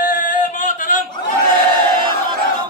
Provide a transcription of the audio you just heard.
Mataram.